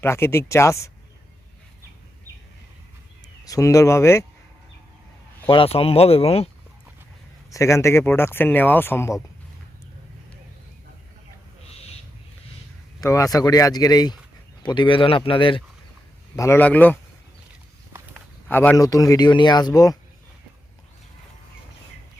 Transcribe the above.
প্রাকৃতিক চাষ সুন্দরভাবে করা সম্ভব এবং সেখান থেকে প্রোডাকশন নেওয়াও সম্ভব। তো আশা করি আজকের এই প্রতিবেদন আপনাদের ভালো লাগলো। আবার নতুন ভিডিও নিয়ে আসবো।